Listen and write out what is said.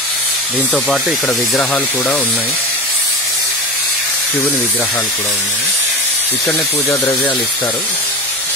దీంతో పాటు ఇక్కడ విగ్రహాలు కూడా ఉన్నాయి, శివుని విగ్రహాలు కూడా ఉన్నాయి. ఇక్కడనే పూజా ద్రవ్యాలు ఇస్తారు.